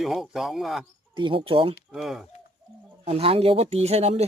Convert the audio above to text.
62 ว่ะ ตี 62 เออ อันหางเดียวบ่ตีใส่น้ำเด้